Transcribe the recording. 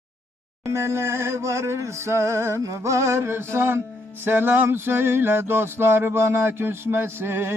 Mele varırsan varırsan, selam söyle dostlar bana küsmesin.